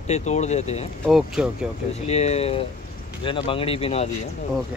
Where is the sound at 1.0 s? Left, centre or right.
Centre.